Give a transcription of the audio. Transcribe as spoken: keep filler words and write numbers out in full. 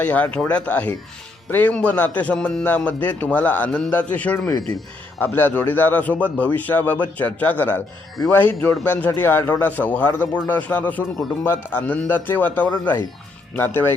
ह्या आठवड्यात आहे. प्रेम व नातेसंबंधामध्ये तुम्हाला आनंदाचे क्षण मिळतील. आपल्या जोडीदारासोबत भविष्याबाबत चर्चा कराल. विवाहित जोडप्यांसाठी हा आठवडा सौहार्दपूर्ण असणार असून कुटुंबात आनंदाचे वातावरण राहील. नातेवाईक.